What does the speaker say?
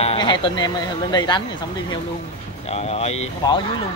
Cái hay tin em lên đây đánh thì xong đi theo luôn. Trời ơi. Nó bỏ dưới luôn.